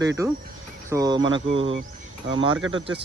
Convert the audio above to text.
Rate. So మనకు market వచ్చేసి.